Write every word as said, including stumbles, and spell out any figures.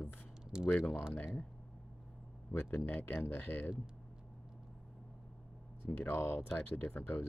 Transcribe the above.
Wiggle on there with the neck and the head. You can get all types of different poses.